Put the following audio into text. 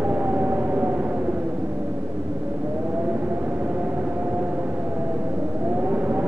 (no speech)